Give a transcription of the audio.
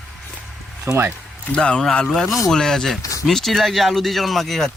সময়। দারুণ, আলু একদম গলে গেছে, মিষ্টি লাগছে আলু দিয়ে যখন মাখিয়ে খাচ্ছি।